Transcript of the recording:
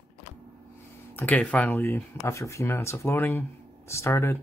Okay, finally, after a few minutes of loading, started.